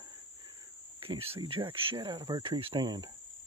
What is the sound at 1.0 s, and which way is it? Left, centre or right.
Speech, centre.